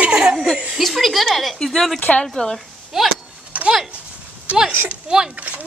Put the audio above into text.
He's pretty good at it. He's doing the caterpillar. 1, 1, 1, 1.